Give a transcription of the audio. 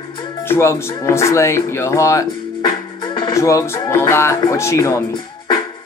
Drugs won't slay your heart. Drugs won't lie or cheat on me.